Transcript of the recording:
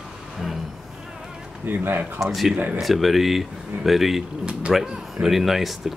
You like a corgi like that. It's a very, very bright, very nice. The